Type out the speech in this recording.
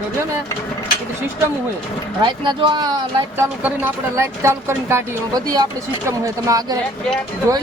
છે ને, બધી સિસ્ટમ હોય. રાતના જો આ લાઇટ ચાલુ કરીને, આપણે લાઇટ ચાલુ કરીને કાઢી, એમાં બધી આપણી સિસ્ટમ હોય. તમે આગળ જોઈ.